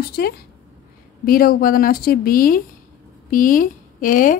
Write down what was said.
ଆସୁଛି? ବିର ଉପାଦାନ ଆସୁଛି B, P, A.